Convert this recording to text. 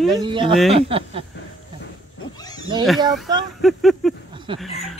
Nahiya. Hindi. Nahiya pa.